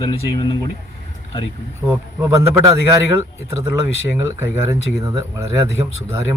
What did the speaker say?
തന്നെ ചെയ്യുമെന്നും കൂടി അറിയിക്കുന്നു. അപ്പോൾ ബന്ധപ്പെട്ട അധികാരികൾ ഇത്തരത്തിലുള്ള വിഷയങ്ങൾ കൈകാര്യം ചെയ്യുന്നത് വളരെയധികം സുതാര്യമായി.